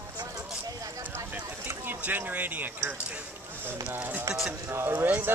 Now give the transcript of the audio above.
I think you're generating a curtain. A ring?